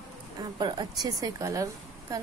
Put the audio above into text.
यहाँ पर अच्छे से कलर।